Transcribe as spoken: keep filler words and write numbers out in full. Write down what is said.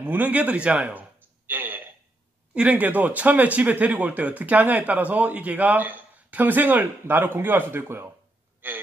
무는 개들 있잖아요. 예, 예. 이런 개도 처음에 집에 데리고 올 때 어떻게 하냐에 따라서 이 개가 예. 평생을 나를 공격할 수도 있고요. 예.